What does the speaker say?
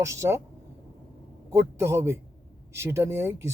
চর্চা করতে হবে, সেটা নিয়ে কিছু।